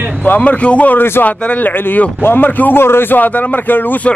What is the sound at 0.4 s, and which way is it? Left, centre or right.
Speech, left.